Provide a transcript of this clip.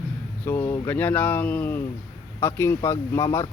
So ganyan ang aking pagmamarko.